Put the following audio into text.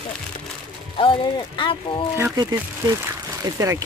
Oh, there's an apple. Look at this big. Is it a